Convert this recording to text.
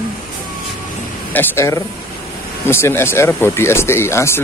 SR, mesin SR, bodi STI asli.